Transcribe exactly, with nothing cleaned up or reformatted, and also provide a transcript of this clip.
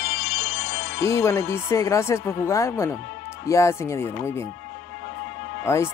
Y bueno, dice gracias por jugar. Bueno, ya se añadieron, muy bien. Ahí está.